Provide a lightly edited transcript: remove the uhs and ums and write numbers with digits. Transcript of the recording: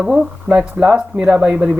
ಹಾಗೂ next last Mirabai ಬರಿಬೇಕು.